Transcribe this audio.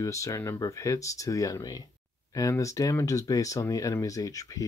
Do a certain number of hits to the enemy. And this damage is based on the enemy's HP.